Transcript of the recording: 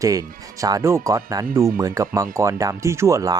จน Shadow God นั้นดูเหมือนกับมังกรดำที่ชั่วร้